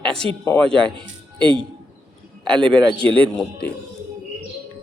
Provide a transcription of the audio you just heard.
Acid পাওয়া যায় এই অ্যালোভেরা জেলের মধ্যে।